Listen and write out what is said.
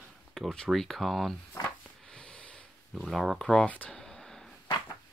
Ghost Recon, New Lara Croft.